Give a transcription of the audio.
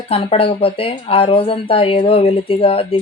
కనపడకపోతే ఆ రోజంతా ఏదో వెలితిగా.